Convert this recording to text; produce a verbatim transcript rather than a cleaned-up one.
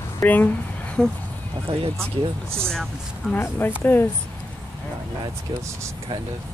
I thought you had skills. Let's see what happens. Not like this. No, you had skills, just kind of.